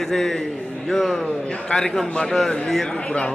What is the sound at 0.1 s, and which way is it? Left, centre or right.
A woman's voice, centre.